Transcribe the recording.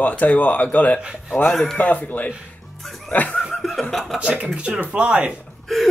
I tell you what, I got it. I landed perfectly. Chicken should have flied.